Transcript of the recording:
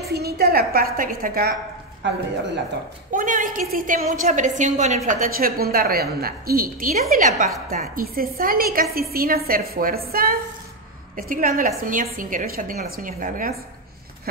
Finita la pasta que está acá alrededor de la torta. Una vez que hiciste mucha presión con el fratacho de punta redonda y tiras de la pasta y se sale casi sin hacer fuerza, le estoy clavando las uñas sin querer, ya tengo las uñas largas.